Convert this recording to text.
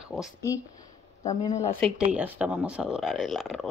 Y también el aceite ya está, vamos a dorar el arroz.